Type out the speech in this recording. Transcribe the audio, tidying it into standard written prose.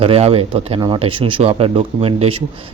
ઘરે આવે તો તેના માટે શું શું આપણે ડોક્યુમેન્ટ દઈશું.